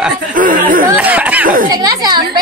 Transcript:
Muchas gracias.